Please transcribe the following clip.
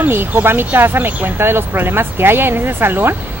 Mi hijo va a mi casa, me cuenta de los problemas que hay en ese salón.